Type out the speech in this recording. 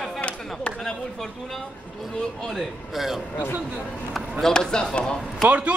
استنى، أنا بقول فورتونا وتقولوا أولي. إيه يلا يلا بس زقفه. ها. فورتونا.